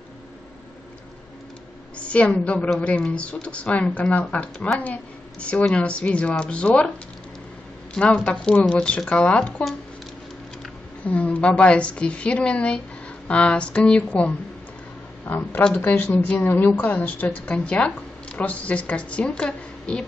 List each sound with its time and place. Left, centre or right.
2.0 s a woman's voice: centre
7.9 s speech: centre
11.1 s a woman's voice: centre